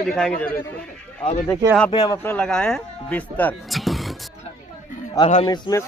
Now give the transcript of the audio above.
दिखाएंगे जरूर इसको। अब देखिए यहाँ पे हम अपना लगाए हैं बिस्तर और हम इसमें।